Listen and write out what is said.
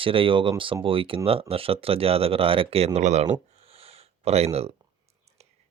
യോഗം സംഭവിക്കുന്ന നക്ഷത്ര ജാതകർ ആരൊക്കെ എന്നുള്ളതാണ് പറയുന്നത്.